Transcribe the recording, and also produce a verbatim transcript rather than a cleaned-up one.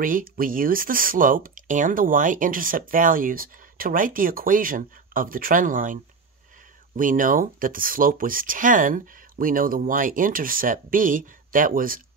We use the slope and the y-intercept values to write the equation of the trend line. We know that the slope was ten. We know the y-intercept b, that was